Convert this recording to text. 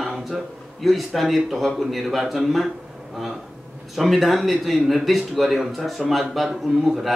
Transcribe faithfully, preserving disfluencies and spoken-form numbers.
आउँछ। यो स्थानीय तहको निर्वाचनमा संविधानले चाहिँ निर्दिष्ट गरे अनुसार समाजवाद उन्मुख।